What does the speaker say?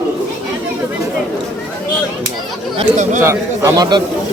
আমারটা।